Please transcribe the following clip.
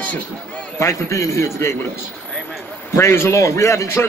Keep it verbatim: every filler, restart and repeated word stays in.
Sister. Thanks for being here today with us. Amen. Praise the Lord. We having church.